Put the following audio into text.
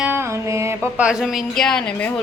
અને પપ્પા જમીન ગયા અને મેહુલ.